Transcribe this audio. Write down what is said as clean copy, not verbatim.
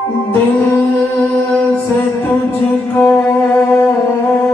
दिल से तुझको।